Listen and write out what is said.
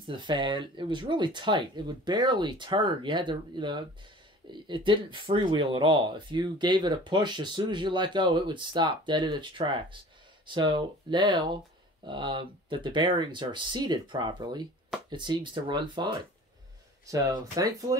The fan, it was really tight. It would barely turn. You had to, you know, it didn't freewheel at all. If you gave it a push, as soon as you let go, it would stop dead in its tracks. So now that the bearings are seated properly, it seems to run fine. So thankfully,